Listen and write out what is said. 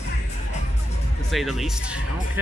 To say the least. Okay.